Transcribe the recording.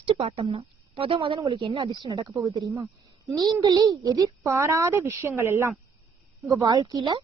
பார்த்தோம்னா முதல்ல உங்களுக்கு என்ன அதிர்ஷ்டம் நடக்க போகுது தெரியுமா? நீங்களே எதிர்பாராத விஷயங்கள் எல்லாம் உங்க வாழ்க்கையில.